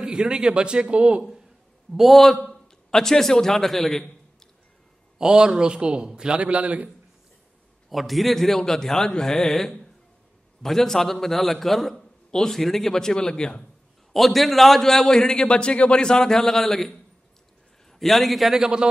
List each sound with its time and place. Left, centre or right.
0.0 s a man's voice: centre
2.0 s a man's voice: centre
5.2 s a man's voice: centre
7.9 s a man's voice: centre
14.1 s a man's voice: centre
17.9 s a man's voice: centre